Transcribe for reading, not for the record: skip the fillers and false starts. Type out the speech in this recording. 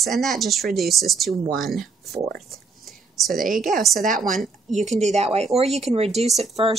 And that just reduces to 1/4. So there you go. So that one you can do that way, or you can reduce it first.